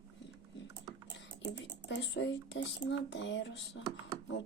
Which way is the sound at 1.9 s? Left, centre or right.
Left.